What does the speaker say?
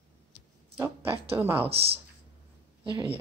Oh, back to the mouse. There you